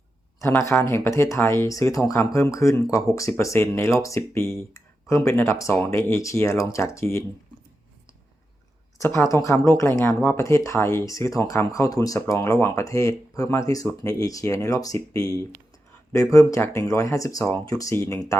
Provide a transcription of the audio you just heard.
ธนาคารแห่งประเทศไทยซื้อทองคำเพิ่มขึ้นกว่า 60% ในรอบ 10 ปี เพิ่มเป็นอันดับสองในเอเชียรองจากจีน สภาทองคำโลกรายงานว่าประเทศไทยซื้อทองคำเข้าทุนสำรองระหว่างประเทศเพิ่มมากที่สุดในเอเชียในรอบ 10 ปี โดยเพิ่มจาก 152.41 ตัน